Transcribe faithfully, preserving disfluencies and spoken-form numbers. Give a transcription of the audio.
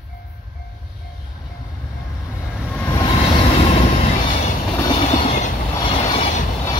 (no speech)